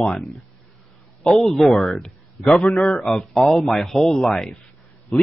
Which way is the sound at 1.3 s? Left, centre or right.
Centre.